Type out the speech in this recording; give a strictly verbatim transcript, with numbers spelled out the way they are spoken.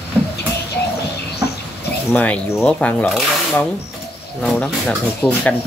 Mài dũa phan lỗ đánh bóng lâu lắm, làm theo khuôn canh.